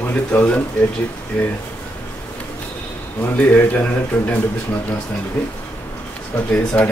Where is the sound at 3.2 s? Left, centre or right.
Left.